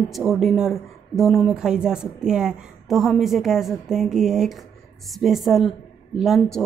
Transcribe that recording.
और डिनर दोनों में खाई जा सकती है। तो हम इसे कह सकते हैं कि यह एक स्पेशल लंच।